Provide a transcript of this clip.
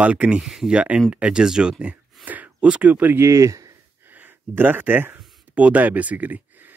Balcony या and edges जो होते हैं उसके ऊपर ये दरख्त है, पौधा है बेसिकली।